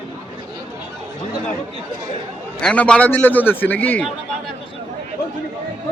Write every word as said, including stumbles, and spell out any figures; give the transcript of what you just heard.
একটা বাড়া দিলে তো দেখছি নাকি?